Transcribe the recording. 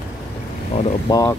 Or the bar.